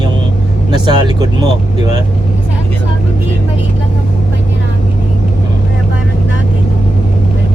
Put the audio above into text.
Yung nasa likod mo, di ba? Kasi ano sa amin, di maliit lang ang kumpanya namin eh. Kaya parang dati, nung